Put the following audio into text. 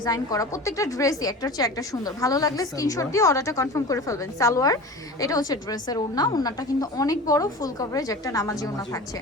Design করা প্রত্যেকটা ড্রেসই একটার চেয়ে একটা সুন্দর। ভালো লাগলে স্ক্রিনশট দিয়ে অর্ডারটা কনফার্ম করে ফেলবেন। সালোয়ার, এটা হচ্ছে ড্রেসের ওড়না। ওড়নাটা কিন্তু অনেক বড়, ফুল কভারেজ একটা নামাজি ওড়না থাকছে।